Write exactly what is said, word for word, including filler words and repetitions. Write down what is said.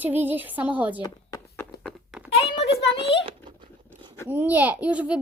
Się widzieć w samochodzie. Ej, mogę z wami? Nie, już.